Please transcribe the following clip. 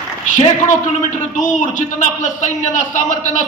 शेकडो किलोमीटर दूर, जिथं आपलं सैन्य ना सामर्थ्य ना.